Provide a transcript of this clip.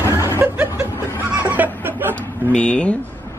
Me?